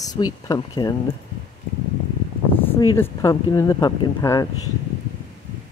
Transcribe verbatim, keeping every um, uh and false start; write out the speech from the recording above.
Sweet pumpkin. Sweetest pumpkin in the pumpkin patch.